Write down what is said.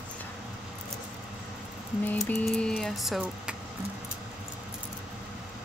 Maybe a soak.